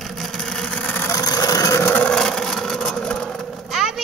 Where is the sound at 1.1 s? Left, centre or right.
Left.